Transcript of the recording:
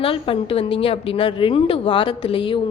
நாள் பண்ணிட்டு வந்தீங்க அப்படின்னா 2 வாரத்திலேயே.